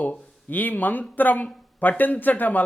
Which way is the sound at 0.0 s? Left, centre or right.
Left.